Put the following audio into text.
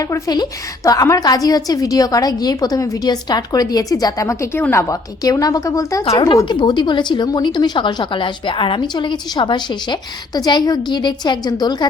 করে ফেলি। তো আমার কাজই হচ্ছে ভিডিও করা। গিয়েই প্রথমে ভিডিও স্টার্ট করে দিয়েছি যাতে আমাকে কেউ না বকে। কেউ না বকে বলতে হচ্ছে, কারণ আমাকে বৌদি বলেছিল মনি তুমি সকাল সকালে আসবে, আর আমি চলে গেছি সবার শেষে। তো যাই হোক, গিয়ে দেখছি একজন দোল খাচ্ছে।